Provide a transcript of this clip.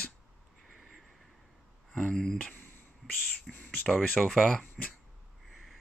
And story so far.